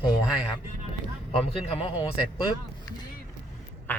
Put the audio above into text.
โฮให้ครับ พอมันขึ้นคำว่าโฮเสร็จปุ๊บ